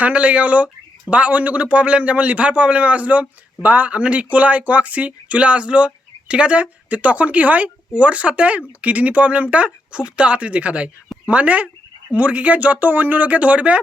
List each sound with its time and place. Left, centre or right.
0.0 s a man's voice: right